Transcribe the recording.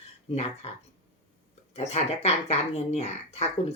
นะคะ สถานการณ์การเงินเนี่ย ถ้าคุณ